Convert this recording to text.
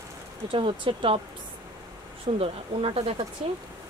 এটা হচ্ছে টপস, সুন্দর। আর ওনাটা দেখাচ্ছি।